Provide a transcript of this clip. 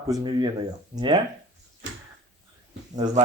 З мівіною. Ні? Не знаю.